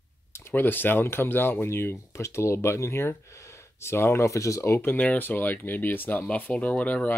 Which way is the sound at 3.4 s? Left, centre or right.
Left.